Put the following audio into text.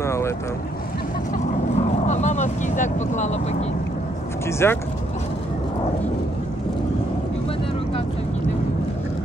Але там. А мама в кізяк поклала пакет. В кізяк? І в мене рука вся в кізяку.